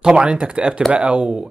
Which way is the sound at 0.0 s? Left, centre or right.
Right.